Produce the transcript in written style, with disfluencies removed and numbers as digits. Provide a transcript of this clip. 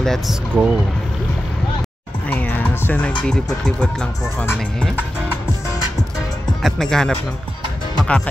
Let's go! Ayan, so naglilibot-libot lang po kami at naghanap ng.